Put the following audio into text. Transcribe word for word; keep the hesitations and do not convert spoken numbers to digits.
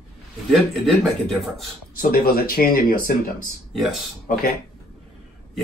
It did, it did make a difference. So there was a change in your symptoms. Yes. Okay.